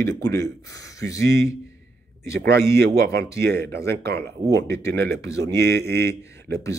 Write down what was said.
Des coups de fusil, je crois hier ou avant-hier, dans un camp là, où on détenait les prisonniers et les prisonniers.